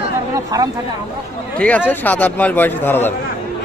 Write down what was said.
ঠিক আছে, 7-8 মাস বয়সে ধরা যাবে।